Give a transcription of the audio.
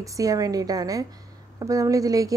Mix ചെയ്യാൻ വേണ്ടിയിട്ടാണ്. അപ്പോൾ നമ്മളിതിലേക്ക്